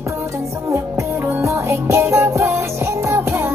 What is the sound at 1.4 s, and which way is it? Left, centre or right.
Music, right.